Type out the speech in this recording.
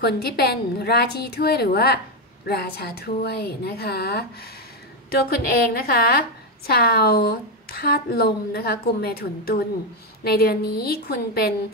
คนที่เป็นราชินีถ้วยหรือว่าราชาถ้วยนะคะ ตัวคุณเองนะคะ ชาวธาตุลมนะคะกุมเมถุนตุลในเดือนนี้คุณเป็น